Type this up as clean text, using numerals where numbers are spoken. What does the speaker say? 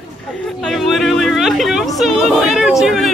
I'm literally running. I'm so little energy.